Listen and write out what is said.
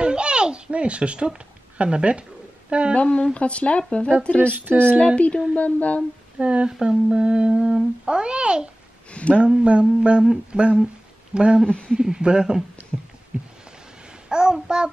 Nee. Nee, is gestopt. Ga naar bed. Dag. Bam Bam gaat slapen. Wat rusten. Slaapie doen, Bam Bam. Dag, Bam Bam. Oh nee. Bam, bam, bam, bam, bam, bam. Oh, papa.